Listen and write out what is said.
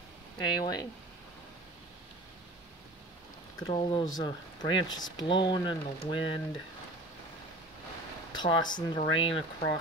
Anyway, look at all those branches blowing in the wind, tossing the rain across.